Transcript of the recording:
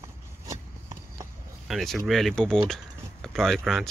And it's a really bubbled applied crown.